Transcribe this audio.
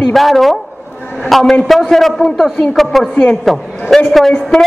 Privado aumentó 0.5%, esto es